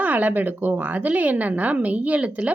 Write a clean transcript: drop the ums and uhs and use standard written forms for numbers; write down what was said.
அளபெடுக்கும். அதில் என்னன்னா மெய்யெழுத்துல.